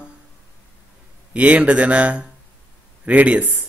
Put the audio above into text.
ஏன்றது என்ன? ரேடியஸ்.